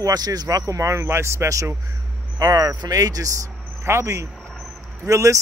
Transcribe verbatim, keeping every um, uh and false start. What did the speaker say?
Watching this Rocko Modern Life special are from ages probably realistic.